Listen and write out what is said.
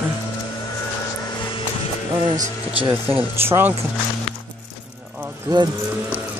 Others, get your thing in the trunk. You're all good.